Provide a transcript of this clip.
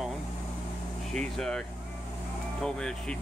She's told me that she'd